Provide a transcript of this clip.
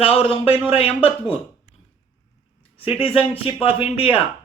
1983, Citizenship of India.